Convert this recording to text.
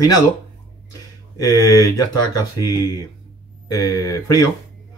Cocinado, ya está casi frío.